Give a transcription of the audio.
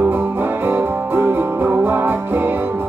Man, girl, you know I can.